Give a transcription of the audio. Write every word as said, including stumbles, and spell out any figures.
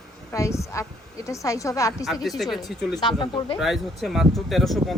Price এটা size হবে আটত্রিশ থেকে আটত্রিশ থেকে ছেচল্লিশ। ছিচল্লিশ। দামটা পড়বে? প্রাইস হচ্ছে মাত্র তেরোশো।